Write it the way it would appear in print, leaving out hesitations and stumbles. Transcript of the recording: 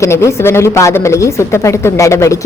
ஏற்கனவே சிவனொளி பாதமலையை சுத்தப்படுத்தும் நடவடிக்கை.